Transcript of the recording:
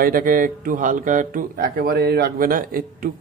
এটাকে একটু হালকা, একটু একেবারে রাখবে না, একটু।